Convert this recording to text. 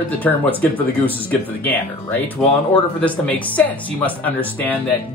The term what's good for the goose is good for the gander, right? Well, in order for this to make sense, you must understand that